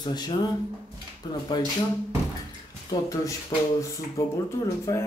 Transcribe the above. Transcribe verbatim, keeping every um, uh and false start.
Așa, până pe aici, tot și pe sus pe bordură, pe aia.